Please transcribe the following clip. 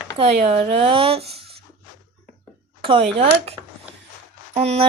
Koyuyoruz. Koyduk. Onları.